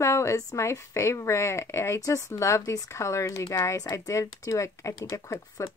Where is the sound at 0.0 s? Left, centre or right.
Left.